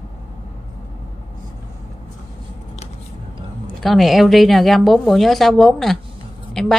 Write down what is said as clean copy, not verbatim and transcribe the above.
Con này LG nè, RAM 4 bộ nhớ 64 nè. Em bán.